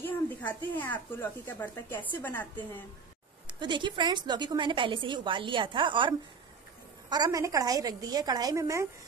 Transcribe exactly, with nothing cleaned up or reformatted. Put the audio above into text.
ये हम दिखाते हैं आपको लौकी का भरता कैसे बनाते हैं। तो देखिए फ्रेंड्स, लौकी को मैंने पहले से ही उबाल लिया था और और अब मैंने कढ़ाई रख दी है। कढ़ाई में मैं